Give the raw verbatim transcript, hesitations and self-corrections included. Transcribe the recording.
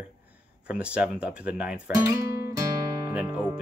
From the seventh up to the ninth fret, and then open.